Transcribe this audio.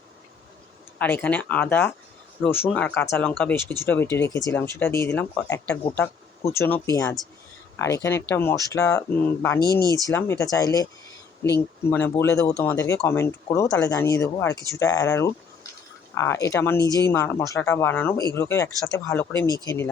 আর এখানে আদা, রসুন আর কাঁচা লঙ্কা বেশ কিছুটা বেটে রেখেছিলাম, সেটা দিয়ে দিলাম। একটা গোটা কুচনো পেঁয়াজ। আর এখানে একটা মশলা বানিয়ে নিয়েছিলাম, এটা চাইলে লিঙ্ক মানে বলে দেবো তোমাদেরকে, কমেন্ট করেও তাহলে জানিয়ে দেবো। আর কিছুটা অ্যারারুট, আর এটা আমার নিজেই মশলাটা বানানো, এগুলোকে একসাথে ভালো করে মেখে নিলাম।